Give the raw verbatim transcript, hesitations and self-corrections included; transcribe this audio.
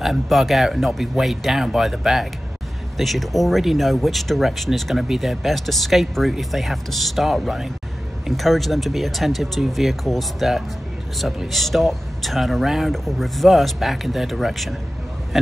And bug out and not be weighed down by the bag. They should already know which direction is gonna be their best escape route if they have to start running. Encourage them to be attentive to vehicles that suddenly stop, turn around, or reverse back in their direction. And